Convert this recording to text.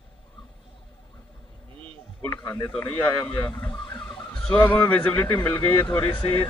भूल खाने तो नहीं आए हम यहाँ। सो अब हमें विजिबिलिटी मिल गई है थोड़ी सी।